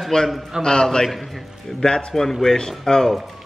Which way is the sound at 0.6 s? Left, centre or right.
Centre.